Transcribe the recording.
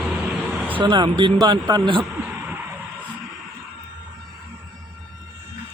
สนามบินบ้านตั้นนะครับ